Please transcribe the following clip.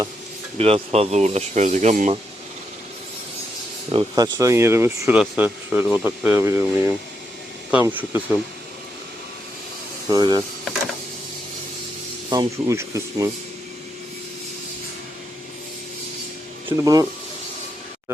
Biraz fazla uğraş verdik ama yani kaçıran yerimiz şurası. Şöyle odaklayabilir miyim? Tam şu kısım. Şöyle. Tam şu uç kısmı. Şimdi bunu